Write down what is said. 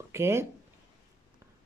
Okay.